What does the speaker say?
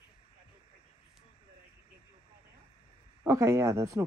Okay, yeah, that's no